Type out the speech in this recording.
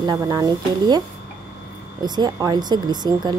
बनाने के लिए इसे ऑयल से ग्रीसिंग कर।